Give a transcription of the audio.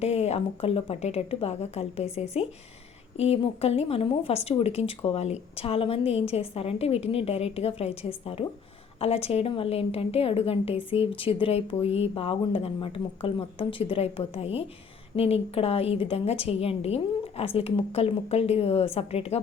ఆ ముక్కల్లో పట్టేటట్టు బాగా కలిపేసేసి ఈ ముక్కల్ని మనము ఫస్ట్ ఉడికించుకోవాలి. చాలామంది ఏం చేస్తారంటే వీటిని డైరెక్ట్గా ఫ్రై చేస్తారు. అలా చేయడం వల్ల ఏంటంటే అడుగంటేసి చిదురైపోయి బాగుండదన్నమాట, ముక్కలు మొత్తం చిదురైపోతాయి. నేను ఇక్కడ ఈ విధంగా చెయ్యండి, అసలుకి ముక్కలు ముక్కలు సపరేట్గా.